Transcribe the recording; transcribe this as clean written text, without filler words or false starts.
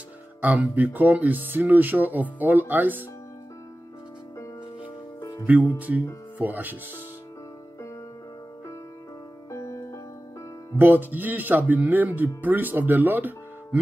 And become a cynosure of all eyes, beauty for ashes. But ye shall be named the priests of the Lord.